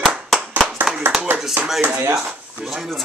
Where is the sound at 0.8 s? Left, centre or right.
Right.